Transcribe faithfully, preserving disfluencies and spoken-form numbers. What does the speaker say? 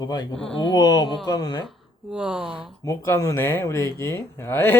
이거 봐, 이거 봐. 우와, 못 가누네. 우와. 못 가누네, 우리 애기. 아예.